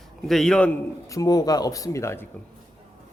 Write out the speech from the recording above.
근데 이런 규모가 없습니다, 지금.